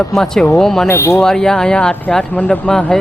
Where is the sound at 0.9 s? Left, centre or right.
Left.